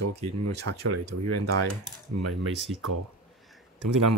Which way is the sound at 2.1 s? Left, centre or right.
Right.